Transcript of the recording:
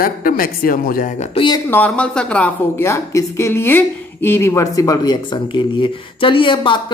Maximum हो जाएगा। तो ये एक नॉर्मल सा ग्राफ हो गया, किसके लिए, इरिवर्सिबल रिएक्शन के लिए। चलिए अब बात।